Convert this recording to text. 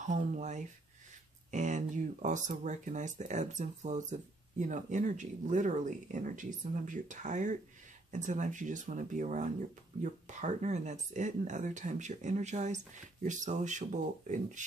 Home life. And you also recognize the ebbs and flows of, you know, energy, literally energy. Sometimes you're tired and sometimes you just want to be around your partner and that's it. And other times you're energized, you're sociable and